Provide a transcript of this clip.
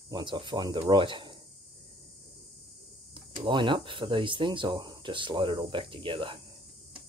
Once I find the right line up for these things, I'll just slide it all back together.